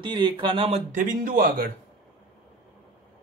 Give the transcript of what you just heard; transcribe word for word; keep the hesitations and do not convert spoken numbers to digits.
રેખાના મધ્યબિંદુ આગળ.